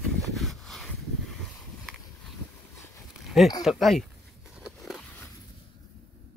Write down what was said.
ហេទឹកដៃ។